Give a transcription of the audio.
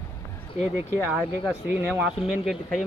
ये देखिए आगे का सीन है, वहाँ से मेन गेट दिखाइए।